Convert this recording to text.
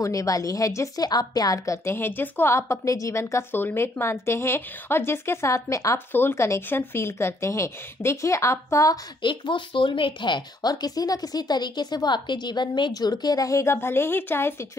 होने वाली है, जिससे आप प्यार करते हैं, जिसको आप अपने जीवन का सोलमेट मानते हैं और जिसके साथ में आप soul connection feel करते हैं। देखिए, आपका एक वो सोलमेट है और किसी ना किसी तरीके से वो आपके जीवन में जुड़ के रहेगा, भले ही चाहे।